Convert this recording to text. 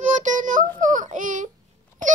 Moto no.